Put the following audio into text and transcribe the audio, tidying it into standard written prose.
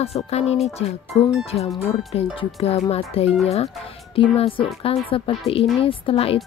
Masukkan ini jagung, jamur, dan juga madainya, dimasukkan seperti ini. Setelah itu